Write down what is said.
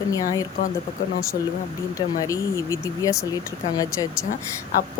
நியாயம் இருக்கோ அந்த பக்கம் நான் சொல்லுவேன் அப்படின்ற மாதிரி திவ்யா சொல்லிட்டு இருக்காங்க ஜட்ஜாக. அப்போ.